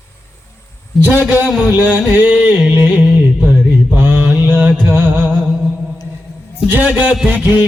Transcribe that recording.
జగముల నేలే పరిపాలక జగతికి.